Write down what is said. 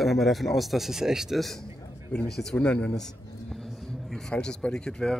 Einfach mal davon aus, dass es echt ist. Würde mich jetzt wundern, wenn es ein falsches Bodykit wäre.